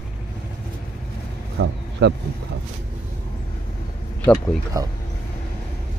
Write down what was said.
खाओ, सब कोई खाओ, सब कोई खाओ।